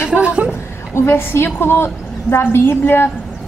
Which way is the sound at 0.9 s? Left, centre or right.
Left.